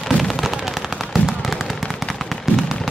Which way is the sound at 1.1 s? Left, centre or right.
Centre.